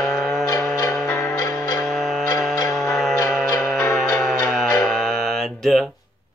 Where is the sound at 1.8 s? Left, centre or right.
Centre.